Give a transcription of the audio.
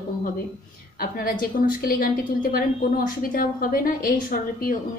হবে। আপনারা যে কোনো স্কেলে গানটি তুলতে পারেন, কোনো অসুবিধা হবে না। এই স্বরলিপি।